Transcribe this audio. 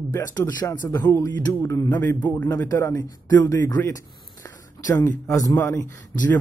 Best of the chance of the holy dude, نویں بول نویں ترانے، دل دے گریٹ چنگ آزمانی جیویں۔